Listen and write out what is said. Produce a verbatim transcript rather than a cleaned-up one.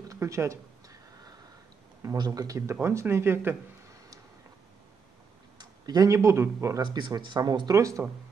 Подключать. Можно какие-то дополнительные эффекты. Я не буду расписывать само устройство.